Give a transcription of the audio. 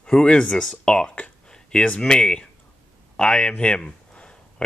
Who is this Ock? He is me. I am him.